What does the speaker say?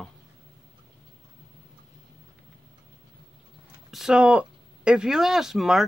So, if you ask Mark